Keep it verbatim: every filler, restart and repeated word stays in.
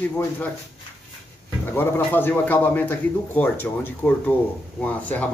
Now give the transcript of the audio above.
E vou entrar aqui. Agora para fazer o acabamento aqui do corte, onde cortou com a serra.